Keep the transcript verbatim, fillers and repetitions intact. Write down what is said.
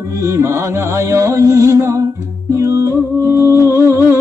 今がよいのよ。